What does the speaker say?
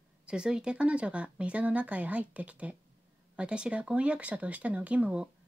続いて彼女が店の中へ入ってきて、私が婚約者としての義務を